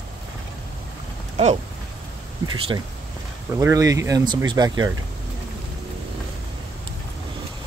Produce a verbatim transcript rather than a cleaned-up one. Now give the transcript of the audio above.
Oh, interesting. We're literally in somebody's backyard.